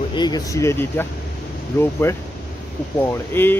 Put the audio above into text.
এই চিৰেদি এতিয়া ৰ'পৱেৰ ওপৰলৈ। এই।